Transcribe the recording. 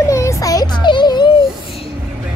Say cheese.